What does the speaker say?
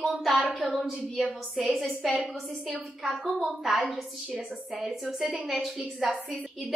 Contar o que eu não devia a vocês. Eu espero que vocês tenham ficado com vontade de assistir essa série. Se você tem Netflix, assista e